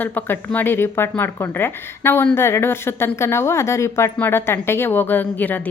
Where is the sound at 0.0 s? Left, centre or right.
Left.